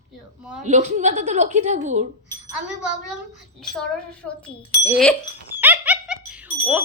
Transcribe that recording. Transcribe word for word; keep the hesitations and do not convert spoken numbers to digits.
লক্ষ্মী মাতা তো লক্ষ্মী ঠাকুর। আমি ভাবলাম সরস্বতী। এ ও।